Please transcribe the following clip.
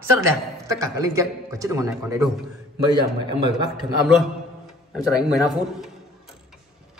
Rất là đẹp, tất cả các linh kiện của chiếc đồng hồ này còn đầy đủ. Bây giờ em mời các bác thử âm luôn. Em sẽ đánh 15 phút.